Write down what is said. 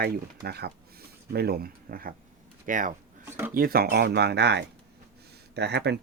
อยู่นะครับ ไม่ล้มนะครับ แก้ว 22 ออนซ์วางได้ แต่ถ้าเป็น